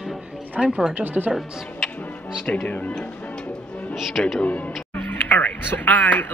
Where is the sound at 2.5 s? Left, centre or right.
Left.